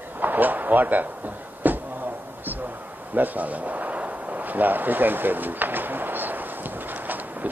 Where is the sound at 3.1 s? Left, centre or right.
Right.